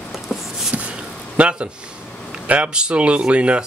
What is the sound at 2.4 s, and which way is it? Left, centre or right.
Speech, right.